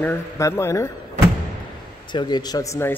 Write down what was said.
Bed liner. Tailgate shuts nice.